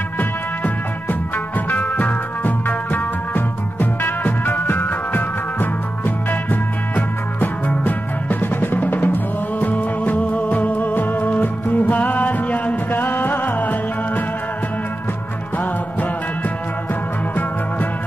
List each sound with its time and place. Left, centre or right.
1.7 s music: left
12.9 s music: left